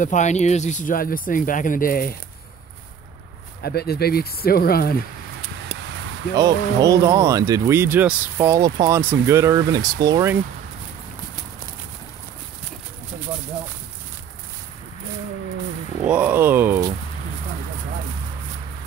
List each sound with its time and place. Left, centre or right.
0.0 s speech: left
3.6 s speech: left
6.3 s speech: centre
16.0 s speech: centre